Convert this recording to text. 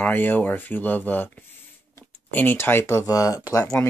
Mario, or if you love any type of platforming.